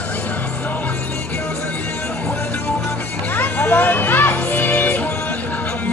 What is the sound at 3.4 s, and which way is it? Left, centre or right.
Music, left.